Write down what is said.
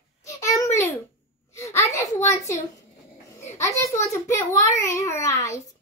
And blue. I just want to put water in her eyes.